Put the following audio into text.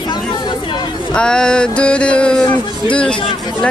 De